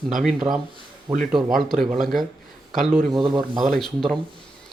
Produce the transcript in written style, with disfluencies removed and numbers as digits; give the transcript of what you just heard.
நவீன்ராம் உள்ளிட்டோர் வாழ்த்துரை வழங்க, கல்லூரி முதல்வர் மதலை சுந்தரம்.